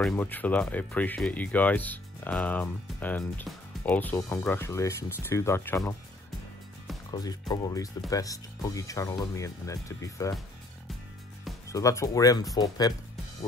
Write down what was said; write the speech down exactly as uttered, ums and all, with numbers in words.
Very much for that. I appreciate you guys, um, and also congratulations to that channel, because he's probably the best puggy channel on the internet, to be fair. So that's what we're aiming for, Pip.